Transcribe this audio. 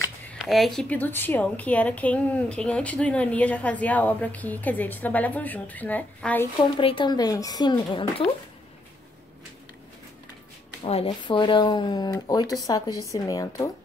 É a equipe do Tião, que era quem antes do Inania já fazia a obra aqui. Quer dizer, eles trabalhavam juntos, né? Aí comprei também cimento. Olha, foram 8 sacos de cimento.